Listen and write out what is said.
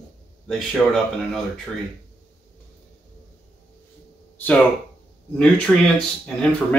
They showed up in another tree. So nutrients and information.